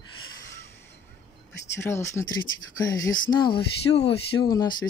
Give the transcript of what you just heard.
Постирала, смотрите, какая весна. Вовсю, вовсю у нас.